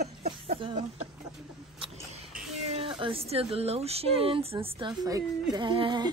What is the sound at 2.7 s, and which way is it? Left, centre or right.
Speech, right.